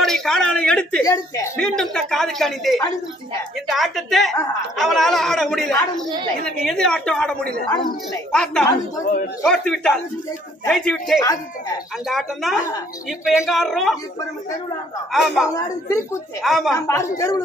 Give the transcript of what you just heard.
காடானை எடுத்து மீண்டும் தன் காதுக்கு அணிந்து இந்த ஆட்டத்தை அவளால ஆட முடியல. இதற்கு எதிர் ஆட்டம் ஆட முடியல. பார்த்தா தோற்று விட்டால் ஜெயிச்சு விட்டேன். அந்த ஆட்டம் தான் இப்ப எங்க ஆடுறோம்? ஆமா ஆமா.